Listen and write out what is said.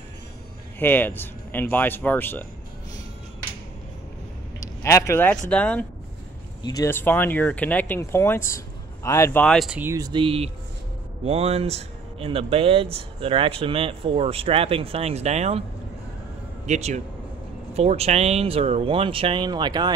heads and vice versa. After that's done, you just find your connecting points. I advise to use the ones in the beds that are actually meant for strapping things down. Get you 4 chains or 1 chain like I